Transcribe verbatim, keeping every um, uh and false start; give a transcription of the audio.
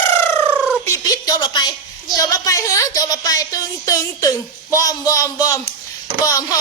ปีปิดจบแล้วไป จบแล้วไปเฮ้ยจบแล้วไปตึงตึงตึงวอร์มวอร์มวอร์มวอร์ม.